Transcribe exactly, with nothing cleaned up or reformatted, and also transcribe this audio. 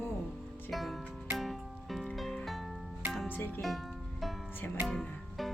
지금 삼색이 세 마리나.